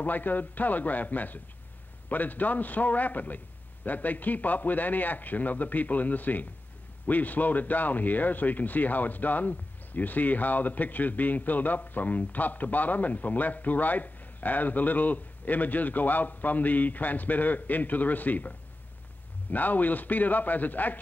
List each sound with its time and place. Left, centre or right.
0.0 s speech: left
19.5 s speech: left